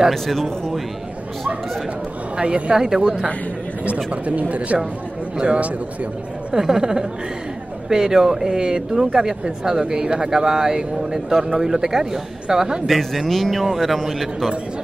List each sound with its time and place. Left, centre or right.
0.1 s a man's voice: centre
2.3 s speech: right
3.8 s speech: right
6.5 s speech: centre
12.8 s a man's voice: centre